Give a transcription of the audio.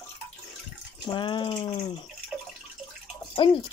Wow.